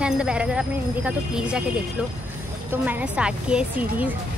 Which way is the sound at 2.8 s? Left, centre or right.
Centre.